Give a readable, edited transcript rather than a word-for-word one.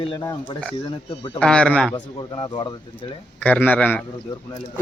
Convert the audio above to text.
ಇಲ್ಲ, ನಮ್ಮ ಕಡೆ ಸೀಸನ್ ಇತ್ತು ಬಿಟ್ಟು. ಹಾಂ ರೀ. ಬಸ್ ಕೊಡ್ಕಣ, ಅದು ಹೊಡೆದೈತಿ ಅಂತೇಳಿ. ಕರ್ನಾರ. ಆದ್ರೂ ದೇವ್ರ ಪುಣ್ಯ.